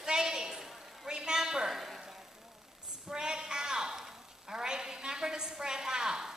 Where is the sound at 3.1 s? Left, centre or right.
Centre.